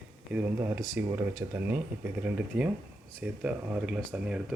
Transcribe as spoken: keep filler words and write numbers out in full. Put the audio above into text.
இது வந்து அரிசி ஊற வச்ச தண்ணி. இப்போ இது ரெண்டுத்தையும் சேர்த்து ஆறு கிளாஸ் தண்ணி எடுத்து.